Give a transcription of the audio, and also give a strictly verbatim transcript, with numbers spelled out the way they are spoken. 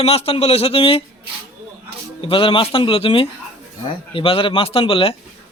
মাস্তান বলেছো তুমি এই বাজারে, মাস্তান বলো তুমি? হ্যাঁ। এই বাজারে মাস্তান বলে।